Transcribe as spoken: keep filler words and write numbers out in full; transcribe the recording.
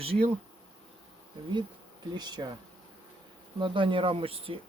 Бджіл від кліща. На даній рамочці.